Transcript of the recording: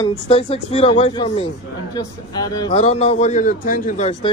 Stay 6 feet away from me. I'm just out of... I don't know what your intentions are. Stay.